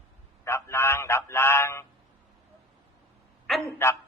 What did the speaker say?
ดับล่าง ดับล่าง อัน ดับ